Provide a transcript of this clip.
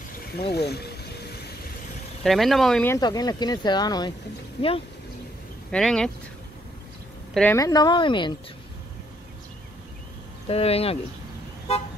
Muy bueno. Tremendo movimiento aquí en la esquina del Sedano este. Ya. Miren esto. Tremendo movimiento. Ustedes ven aquí.